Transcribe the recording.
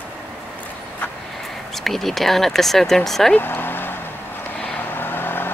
Speedy down at the southern site.